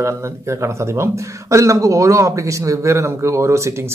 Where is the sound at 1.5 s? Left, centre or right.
Right.